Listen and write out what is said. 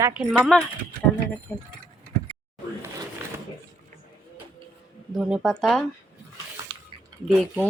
রাখেন মামা, রাখেন। ধনেপাতা, বেগুন।